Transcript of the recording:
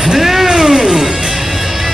2.